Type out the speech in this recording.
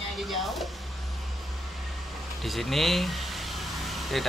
Di sini.